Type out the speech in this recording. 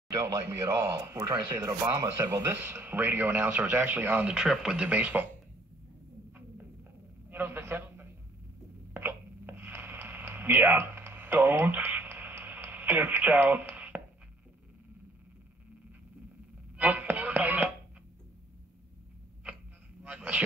Don't like me at all. We're trying to say that Obama said, well, this radio announcer is actually on the trip with the baseball. Yeah. Don't discount.